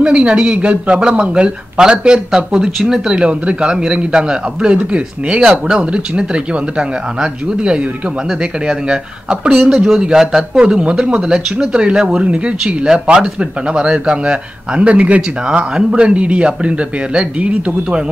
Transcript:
முன்னணி நடிகைகள் பிரபலங்கள் பல பேர் தற்போது சின்ன திரையில வந்துட்டு களம் இறங்கிட்டாங்க. அவ்வளோ எதுக்கு ஸ்னேகா கூட வந்துட்டு சின்ன திரைக்கு வந்துட்டாங்க. ஆனால் ஜோதிகா இது வரைக்கும் வந்ததே கிடையாதுங்க. அப்படி இருந்த ஜோதிகா தற்போது முதல் முதல்ல சின்ன திரையில ஒரு நிகழ்ச்சியில பார்ட்டிசிபேட் பண்ண வர இருக்காங்க. அந்த நிகழ்ச்சி தான் அன்புடன் டிடி அப்படின்ற பேர்ல டிடி தொகுத்து வழங்கும்.